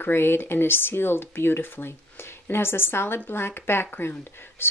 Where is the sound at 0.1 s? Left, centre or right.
Left.